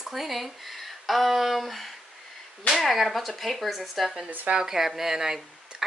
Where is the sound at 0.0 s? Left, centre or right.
Centre.